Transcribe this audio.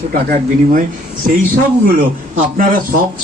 টাকার বিনিময়ে, সেই সবগুলো আপনারা সব।